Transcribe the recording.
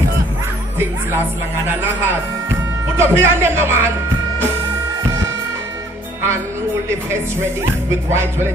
Things last longer than a heart. Put up here and them, no man. And who live is ready with white.